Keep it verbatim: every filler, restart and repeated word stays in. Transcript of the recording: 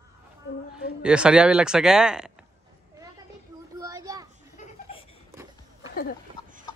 ये सरिया भी लग सके।